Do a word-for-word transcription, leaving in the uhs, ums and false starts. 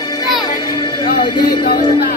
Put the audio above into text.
Oh, Jake, go na ba?